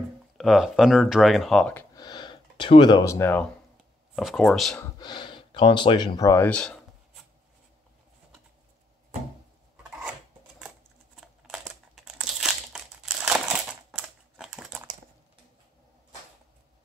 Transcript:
Thunder Dragon Hawk. Two of those now, of course. Consolation prize.